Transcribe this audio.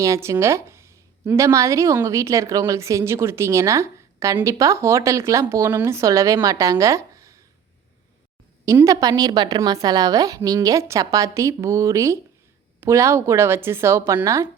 பண்ணியாச்சுங்க. இந்த மாதிரி உங்கள் வீட்டில் இருக்கிறவங்களுக்கு செஞ்சு கொடுத்தீங்கன்னா கண்டிப்பாக ஹோட்டலுக்கெலாம் போகணும்னு சொல்லவே மாட்டாங்க. இந்த பன்னீர் பட்டர் மசாலாவை நீங்கள் சப்பாத்தி, பூரி, புலாவ் கூட வச்சு சர்வ் பண்ணால்.